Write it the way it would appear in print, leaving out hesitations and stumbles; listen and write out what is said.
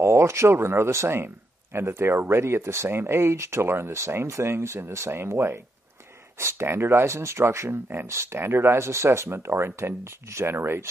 All children are the same, and that they are ready at the same age to learn the same things in the same way. Standardized instruction and standardized assessment are intended to generate